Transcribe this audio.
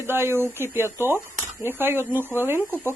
Кидаю у кип'яток, нехай одну хвилинку.